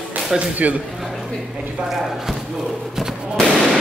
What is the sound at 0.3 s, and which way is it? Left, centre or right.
Speech, centre.